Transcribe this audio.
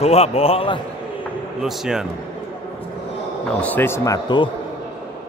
A bola, Luciano. Não sei se matou.